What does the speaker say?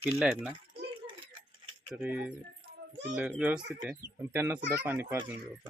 पिल्लं आहेत ना, तरी पिल्लं व्यवस्थित आहे, पण त्यांना सुद्धा पाणी पाजून घेऊ आपण.